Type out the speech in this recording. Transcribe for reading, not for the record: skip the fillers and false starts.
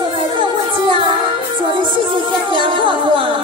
来到阮遮，带你四处行行看看。